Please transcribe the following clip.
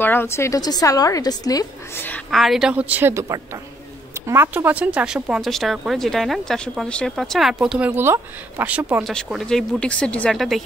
করা হচ্ছে। এটা হচ্ছে সালোয়ার, এটা স্লিভ, আর এটা হচ্ছে দোপাট্টা। মাত্র পাচ্ছেন 450 টাকা করে, যেটাই নেন 450 টাকা পাচ্ছেন। আর প্রথমেরগুলো 550 করে। যে বুটিক্সের ডিজাইনটা।